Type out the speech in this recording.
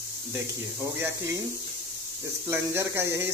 देखिए हो गया क्लीन। इस प्लंजर का यही